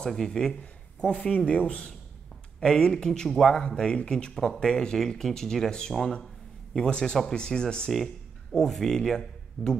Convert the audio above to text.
Viver. Confie em Deus. É Ele quem te guarda, é Ele quem te protege, é Ele quem te direciona. E você só precisa ser ovelha do